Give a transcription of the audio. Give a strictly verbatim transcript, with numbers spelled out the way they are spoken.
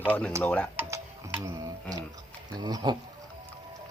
ก็หนึ่งโลแล้ว อื้อหือ อืม หนึ่งโล